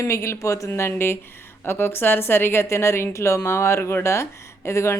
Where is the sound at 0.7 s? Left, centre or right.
Left.